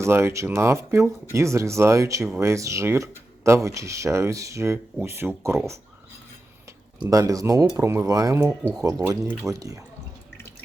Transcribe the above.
Розрізаючи навпіл і зрізаючи весь жир та вичищаючи усю кров. Далі знову промиваємо у холодній воді.